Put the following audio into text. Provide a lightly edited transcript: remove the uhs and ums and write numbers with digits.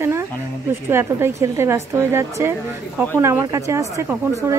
না, দুষ্টু এতটাই খেলতে ব্যস্ত হয়ে যাচ্ছে, কখন আমার কাছে আসছে কখন সরে।